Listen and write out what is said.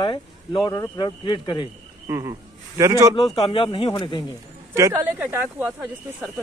Law order create करे, हम लोग कामयाब नहीं होने देंगे। सर, कल एक अटैक हुआ था जिसमें सरपंच।